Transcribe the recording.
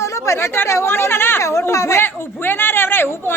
ગટરનું પાણી ના ઊભું ના રહેવરાય એવું.